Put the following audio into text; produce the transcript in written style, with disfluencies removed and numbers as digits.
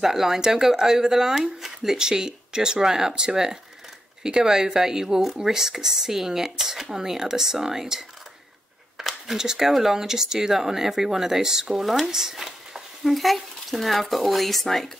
That line, don't go over the line, literally just right up to it. If you go over, you will risk seeing it on the other side. And just go along and just do that on every one of those score lines. Okay, so now I've got all these like